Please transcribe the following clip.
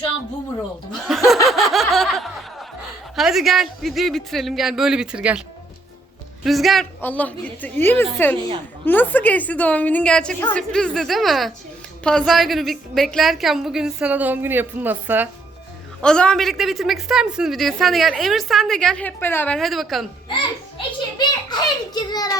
Şu an boomer oldum. Hadi gel videoyu bitirelim, gel böyle bitir gel. Rüzgar Allah gitti. İyi misin? Nasıl geçti doğum günün? Gerçek bir sürprizdi değil mi? Pazar günü beklerken bugün sana doğum günü yapılması. O zaman birlikte bitirmek ister misiniz videoyu? Sen de gel. Emir sen de gel hep beraber. Hadi bakalım. 3, 2, 1. Herkese merhaba.